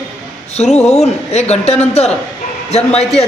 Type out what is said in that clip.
सुरू होऊन एक घंट्यानंतर जनमाहिती.